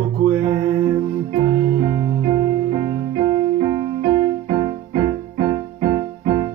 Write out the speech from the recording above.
Cuenta.